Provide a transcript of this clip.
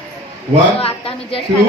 One. आता मी just.